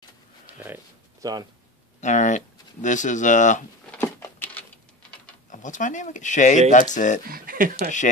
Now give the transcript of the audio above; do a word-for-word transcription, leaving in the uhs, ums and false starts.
Alright, it's on. Alright, this is, uh... what's my name again? Shade, Shade. That's it. Shade.